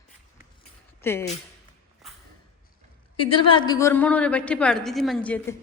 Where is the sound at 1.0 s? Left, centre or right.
Centre.